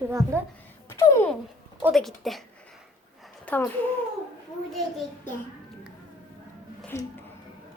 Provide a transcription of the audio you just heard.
Kaldı. Pum! O da gitti. Tamam. Bu da gitti.